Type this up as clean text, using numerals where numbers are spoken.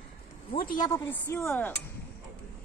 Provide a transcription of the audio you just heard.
Вот я попросила.